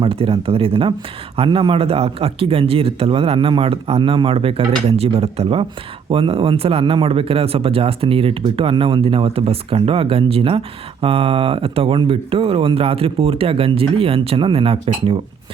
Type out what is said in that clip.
ಮಾಡ್ತೀರಾ ಅಂತಂದರೆ, ಇದನ್ನು ಅನ್ನ ಮಾಡೋದು ಅಕ್ಕಿ ಗಂಜಿ ಇರುತ್ತಲ್ವ, ಅಂದರೆ ಅನ್ನ ಮಾಡಬೇಕಾದ್ರೆ ಗಂಜಿ ಬರುತ್ತಲ್ವ, ಒಂದು ಸಲ ಅನ್ನ ಮಾಡಬೇಕಾದ್ರೆ ಸ್ವಲ್ಪ ಜಾಸ್ತಿ ನೀರಿಟ್ಬಿಟ್ಟು ಅನ್ನ ಒಂದಿನ ಅವತ್ತು ಬಸ್ಕೊಂಡು ಆ ಗಂಜಿನ ತೊಗೊಂಡ್ಬಿಟ್ಟು ಒಂದು ರಾತ್ರಿ ಪೂರ್ತಿ ಆ ಗಂಜಿಲಿ ಈ ಹಂಚನ್ನು ನೆನೆ ಹಾಕ್ಬೇಕು ನೀವು.